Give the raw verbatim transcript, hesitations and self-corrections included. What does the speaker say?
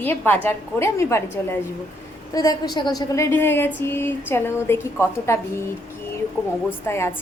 দিয়ে বাজার করে আমি বাড়ি চলে আসবো। তো দেখো সকাল সকাল রেডি হয়ে গেছি, চলো দেখি কতটা ভিড়, কীরকম অবস্থায় আছে।